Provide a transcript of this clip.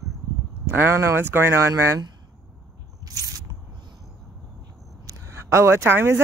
I don't know what's going on, man. Oh, what time is it?